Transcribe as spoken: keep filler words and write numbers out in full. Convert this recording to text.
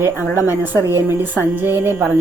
അവരുടെ മനസ്സറിയാൻ വേണ്ടി സഞ്ജയനെ പറഞ്ഞു.